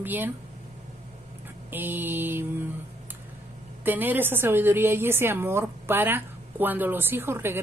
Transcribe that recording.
Tener esa sabiduría y ese amor para cuando los hijos